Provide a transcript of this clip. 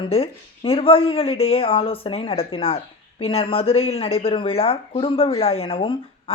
நிர்வாகிகளிடையே ஆலோசனை நடத்தினார். பின்னர் மதுரையில் நடைபெறும் விழா குடும்ப விழா எனவும்.